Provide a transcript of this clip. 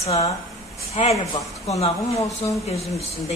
Hər vaxt qonağım olsun, gözüm üstündə.